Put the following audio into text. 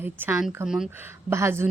छान खमंग भाजून.